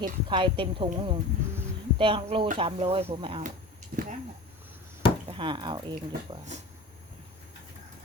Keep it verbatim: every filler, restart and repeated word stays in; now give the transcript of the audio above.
ห็ดไข่เต็มถุงอยู่ แต่โลสามร้อยผมไม่เอา ไปหาเอาเองดีกว่า